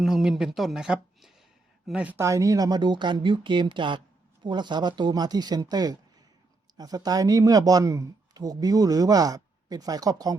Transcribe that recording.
นฮงมินเป็นต้นนะครับ ในสไตล์นี้เรามาดูการบิวเกมจากผู้รักษาประตูมาที่เซนเตอร์ สไตล์นี้เมื่อบอลถูกบิวหรือว่าเป็นฝ่ายครอบครอง